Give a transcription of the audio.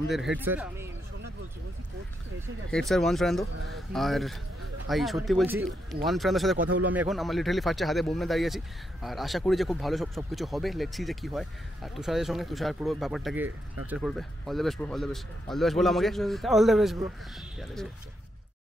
আমাদের head sir one Fernando. আর ভাই সত্যি বলছি, ওয়ান ফ্রান্দোর সাথে কথা বলবো আমি এখন। আমার লিটারালি ফার্স্টে হাতে বোম নিয়ে দাঁড়িয়ে আছি। আর আশা করি যে খুব ভালো সব কিছু হবে। Let's see যে কী হয়। আর তুষারের সঙ্গে তুষার পুরো ব্যাপারটাকে ক্যাপচার করবে। All the best bro, all the best, all the best বলো আমাকে। All the best bro. Yeah, let's go.